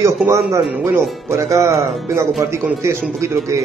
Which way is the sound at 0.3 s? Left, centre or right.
Right.